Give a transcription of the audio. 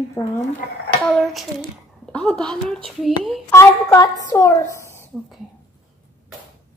From? Dollar Tree. Oh, Dollar Tree? I've got source. Okay.